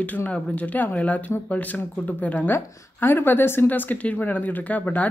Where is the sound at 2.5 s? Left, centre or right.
Left.